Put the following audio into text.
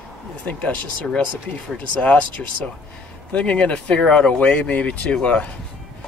I think that's just a recipe for disaster. So I think I'm going to figure out a way maybe to